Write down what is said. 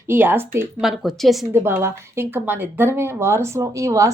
ఈ ఆస్తి మనకు వచ్చేసింది బావా, ఇంకా మన ఇద్దరమే వారసులం. ఈ